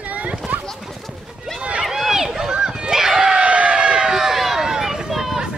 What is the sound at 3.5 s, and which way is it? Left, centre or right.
Run, right.